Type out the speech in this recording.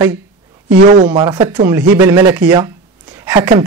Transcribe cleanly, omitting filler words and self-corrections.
يوم رفضتم الهبة الملكية حكمتم.